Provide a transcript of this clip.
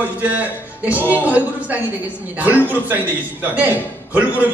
이제 네, 신인 걸그룹상이 되겠습니다. 걸그룹상이 되겠습니다. 네. 걸그룹.